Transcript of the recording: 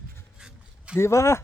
Di ba?